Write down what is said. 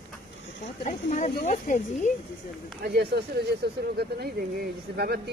अरे तुम्हारा दोस्त है जी। और जैसे ससुर होगा तो नहीं देंगे, जैसे बाबा।